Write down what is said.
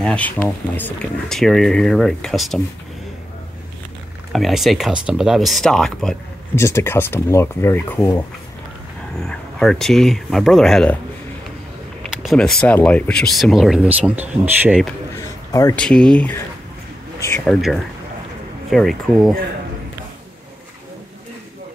National, nice looking interior here, very custom. I mean, I say custom, but that was stock, but just a custom look, very cool. RT, my brother had a Plymouth Satellite, which was similar to this one in shape. RT Charger, very cool.